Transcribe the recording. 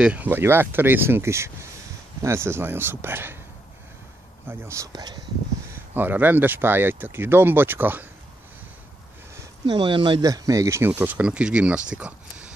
Vagy vágta részünk is. Ez nagyon szuper. Nagyon szuper. Arra rendes pálya, itt a kis dombocska. Nem olyan nagy, de mégis nyújtózkodnak, kis gimnasztika.